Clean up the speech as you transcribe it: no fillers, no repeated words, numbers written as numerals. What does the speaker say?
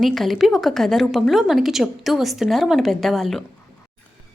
కలిపి ఒక కథ రూపంలో మనకి చెప్తూ వస్తున్నారు మన పెద్దవాళ్ళు.